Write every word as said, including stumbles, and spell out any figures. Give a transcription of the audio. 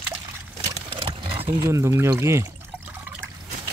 생존 능력이.